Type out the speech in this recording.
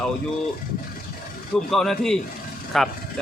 เอาอยู่ทุ่ม 9 นาที ครับ